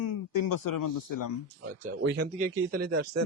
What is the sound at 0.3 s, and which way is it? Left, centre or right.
Speech, left.